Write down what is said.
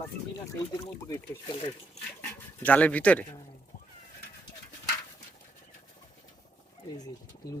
জালের ভিতরে। এই যে।